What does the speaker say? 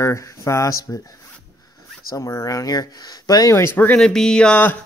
Fast, but somewhere around here. But anyways, we're gonna be